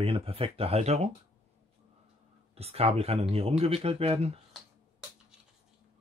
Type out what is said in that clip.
Hier eine perfekte Halterung. Das Kabel kann dann hier rumgewickelt werden.